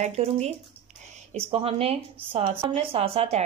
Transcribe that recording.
Add करूँगी। इसको हमने साथ साथ ऐड।